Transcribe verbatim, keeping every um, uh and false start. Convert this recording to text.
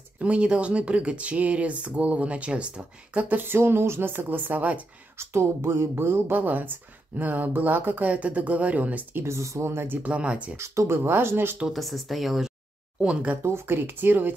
Мы не должны прыгать через голову начальства. Как-то все нужно согласовать, чтобы был баланс, была какая-то договоренность и, безусловно, дипломатия. Чтобы важное что-то состоялось. Он готов корректировать.